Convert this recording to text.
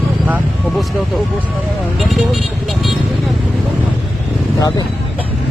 Ha? Ubos daw to. Ubos na hanggang doon sa kabila. Grabe.